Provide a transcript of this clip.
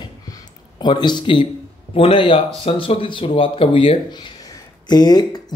और इसकी पुनः या संशोधित शुरुआत कब हुई है? 1